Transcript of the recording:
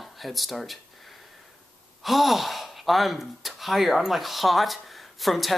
Head start. Oh, I'm tired. I'm like hot from testing.